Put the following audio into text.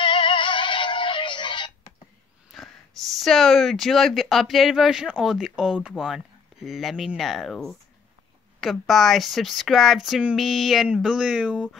So, do you like the updated version or the old one? Let me know. Goodbye. Subscribe to me and Blue.